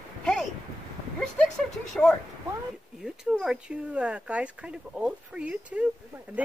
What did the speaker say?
Hey, your sticks are too short. What? YouTube? Aren't you guys kind of old for YouTube? And